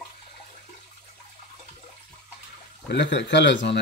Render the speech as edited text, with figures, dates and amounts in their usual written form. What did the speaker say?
But look at the colours on